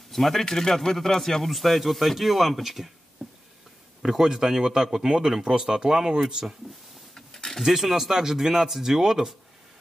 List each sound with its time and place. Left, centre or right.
0.1 s a man's voice: centre
4.2 s speech: centre
7.2 s a sound: centre
7.6 s speech: centre